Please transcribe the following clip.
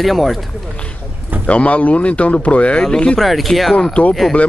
Morta. É uma aluna então do ProERD que contou o problema.